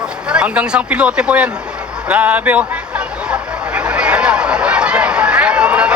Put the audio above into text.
Hanggang isang pilote po yan. Grabe oh.